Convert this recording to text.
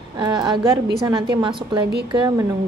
agar bisa nanti masuk lagi ke menunggu.